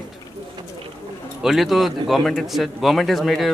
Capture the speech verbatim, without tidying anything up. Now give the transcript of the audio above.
Earlier, though, the government had said, government has made a